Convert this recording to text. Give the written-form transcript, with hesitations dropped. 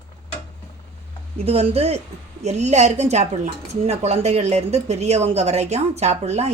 இது வந்து எல்லாருக்கும் சாப்பிடலாம். சின்ன குழந்தைகள்லேருந்து பெரியவங்க வரைக்கும் சாப்பிடலாம்.